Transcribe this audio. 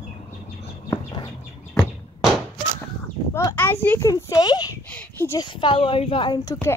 Well, as you can see, he just fell over and took it.